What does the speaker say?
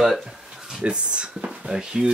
But it's a huge